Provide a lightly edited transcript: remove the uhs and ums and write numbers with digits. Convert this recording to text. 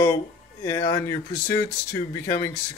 On your pursuits to becoming